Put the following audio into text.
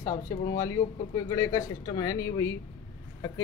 हिसाब से बनवा लियो, ऊपर कोई गले का सिस्टम है नहीं भाई।